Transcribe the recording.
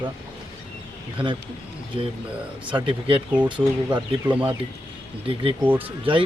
এখানে যে certificate course হোক আর diploma, degree course যাই।